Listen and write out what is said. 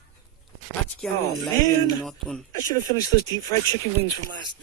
আজকে আমি লাইভে নতুন। I should have finished those deep fried chicken wings from last.